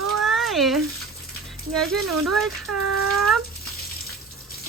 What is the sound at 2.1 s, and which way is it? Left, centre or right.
Speech, right.